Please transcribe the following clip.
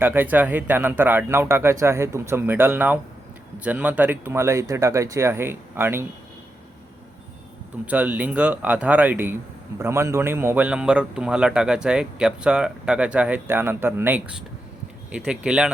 टाकायचं आहे. त्यानंतर आडनाव टाकायचं आहे, तुमचं मिडल नाव, जन्मतारीख तुम्हाला इथे टाकायची आहे आणि तुमचं लिंग, आधार ID, भ्रमणध्वनी, मोबाईल नंबर तुम्हाला टाकायचा आहे, कॅप्चा टाकायचा आहे. त्यानंतर नेक्स्ट इथे केल्यानंतर.